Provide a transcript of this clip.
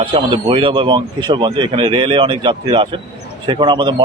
আছে আমাদের ভৈরব এবং কিশোরগঞ্জে, এখানে রেলে অনেক যাত্রীরা আসেন, সেখানে আমাদের।